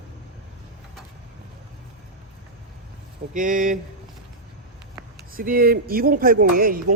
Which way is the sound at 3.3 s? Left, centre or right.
Right.